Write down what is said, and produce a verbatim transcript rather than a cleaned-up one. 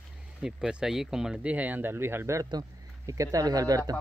Y pues allí, como les dije, ahí anda Luis Alberto. ¿Y qué tal, Luis Alberto?